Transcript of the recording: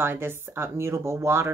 By this mutable water.